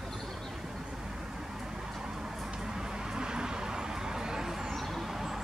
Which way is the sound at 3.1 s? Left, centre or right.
Centre.